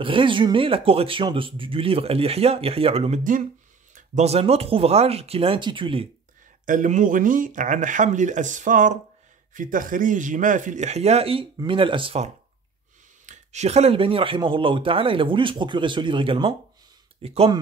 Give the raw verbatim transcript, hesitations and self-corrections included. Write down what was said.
Résumé la correction de, du, du livre Al-Ihya, Ihya Ulum ad-Din, dans un autre ouvrage qu'il a intitulé Al-Mughni an Haml al-Asfar fi Takhrij ma fi al-Ihya'i min al-Asfar. Cheikh Al-Albani rahimahullah ta'ala, il a voulu se procurer ce livre également, et comme